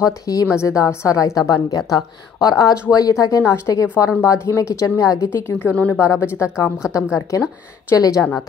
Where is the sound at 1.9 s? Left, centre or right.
Left.